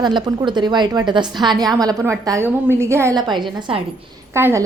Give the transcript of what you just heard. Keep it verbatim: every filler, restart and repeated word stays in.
दादांना पण कुठंतरी वाईट वाटत असतं आणि आम्हाला पण वाटतं, अगं मम्मीने घ्यायला पाहिजे ना साडी, काय झालं.